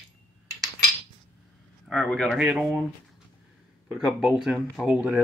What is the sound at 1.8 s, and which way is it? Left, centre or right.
Speech, centre.